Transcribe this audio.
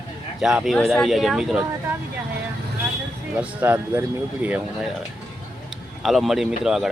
ચા પીવો હોય તો આવી જાજો મિત્રો. વરસાદ, ગરમી ઉપડી છે, હું થાય હવે. હાલો, મળી મિત્રો આગળ.